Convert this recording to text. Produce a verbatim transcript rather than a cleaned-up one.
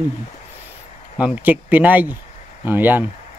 Ma'am Chick Pinay. Ayan.